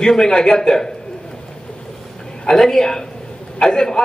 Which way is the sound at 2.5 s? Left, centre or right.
Centre.